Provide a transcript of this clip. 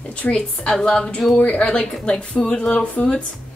The treats. I love jewelry, or like food, little foods.